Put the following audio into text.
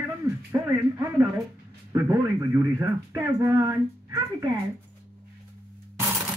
Evans, fall in on the double. Reporting for duty, sir. Go on. Have a go.